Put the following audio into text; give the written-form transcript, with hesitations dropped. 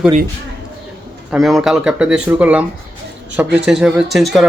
করি। আমি আমার কালো ক্যাপটা দিয়ে শুরু করলাম। সব কিছু চেঞ্জ হবে। চেঞ্জ করার।